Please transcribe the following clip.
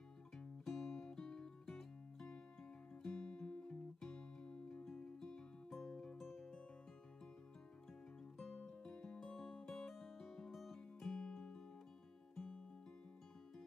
(no speech)